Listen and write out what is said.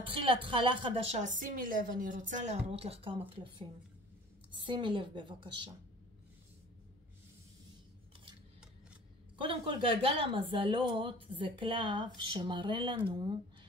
להתחיל התחלה חדשה. שימי לב, אני רוצה להראות לך כמה קלפים. שימי לב בבקשה. קודם כל, גלגל המזלות זה קלף שמראה לנו.